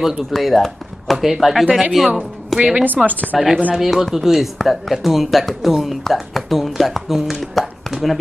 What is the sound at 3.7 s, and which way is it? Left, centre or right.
Speech, centre.